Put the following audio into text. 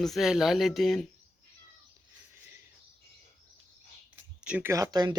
Helal edin. Çünkü Hatay'ın.